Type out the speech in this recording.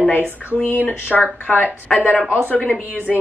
A nice clean sharp cut. And then I'm also going to be using